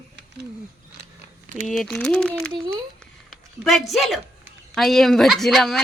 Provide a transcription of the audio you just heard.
ఏంటి? బజ్జీలు. అయ్యేం బజ్జీలు అమ్మ?